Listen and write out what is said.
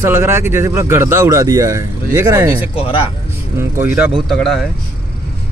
ऐसा लग रहा है कि जैसे पूरा गर्दा उड़ा दिया है, देख रहे हैं जैसे कोहरा। कोहरा बहुत तगड़ा है।